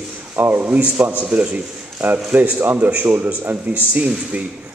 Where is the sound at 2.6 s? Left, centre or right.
Right.